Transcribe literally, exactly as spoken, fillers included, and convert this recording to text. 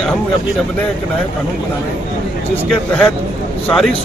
हम अभी अपने एक नया कानून बना रहे हैं जिसके तहत सारी।